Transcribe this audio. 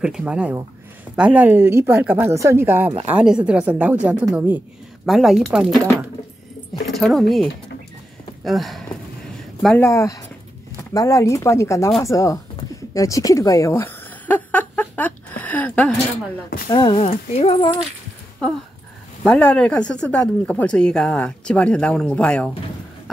그렇게 많아요. 말라를 이뻐할까 봐서 써니가 안에서 들어서 나오지 않던 놈이 말라 이뻐하니까 저놈이 말라를 이뻐하니까 나와서 지키는 거예요. 말라. 이리 와봐. 말라를 가서 쓰다듬니까 벌써 얘가 집안에서 나오는 거 봐요.